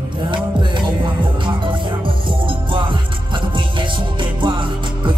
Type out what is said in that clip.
파도 위에 손대봐.